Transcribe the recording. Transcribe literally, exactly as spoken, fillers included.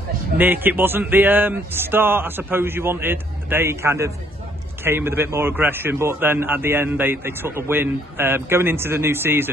Nick, it wasn't the um, start I suppose you wanted. They kind of came with a bit more aggression, but then at the end they, they took the win. Um, going into the new season,